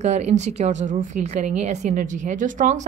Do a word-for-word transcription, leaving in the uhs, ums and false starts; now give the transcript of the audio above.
Insecure ज़रूर feel करेंगे, ऐसी एनर्जी है। जो स्ट्रॉन्ग।